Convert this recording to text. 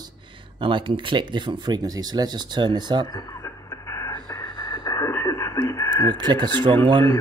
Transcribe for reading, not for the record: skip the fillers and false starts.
And I can click different frequencies. So let's just turn this up. We'll click a strong one.